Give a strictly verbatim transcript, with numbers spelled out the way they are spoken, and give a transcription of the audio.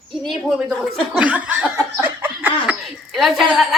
อีนี่พูดไปตรง แล้วฉัน